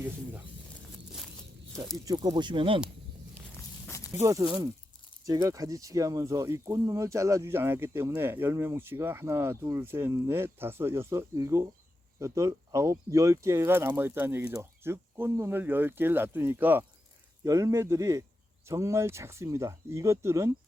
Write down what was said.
보겠습니다. 자, 이쪽 거 보시면은 이것은 제가 가지치기 하면서 이 꽃눈을 잘라주지 않았기 때문에 열매 뭉치가 하나, 둘, 셋, 넷, 다섯, 여섯, 일곱, 여덟, 아홉, 10개가 남아있다는 얘기죠. 즉 꽃눈을 10개를 놔두니까 열매들이 정말 작습니다. 이것들은